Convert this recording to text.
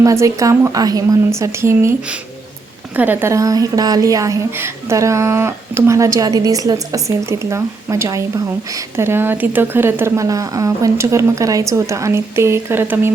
माझं एक काम आहे म्हणूनसाठी मी खरं तर इकडं आली आहे. तर तुम्हाला जे आधी दिसलंच असेल तिथलं माझ्या आई भाऊ, तर तिथं खरं तर मला पंचकर्म करायचं होतं आणि ते खरं तर मी.